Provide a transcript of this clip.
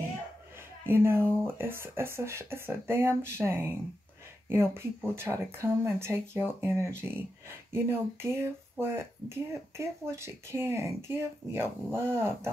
You know, it's a damn shame. You know, people try to come and take your energy. You know, give what you can. Give your love.